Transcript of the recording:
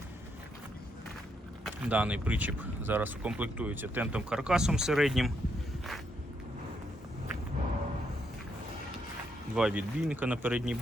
Даний причіп зараз укомплектується тентом каркасом середнім. Два відбійника на передній.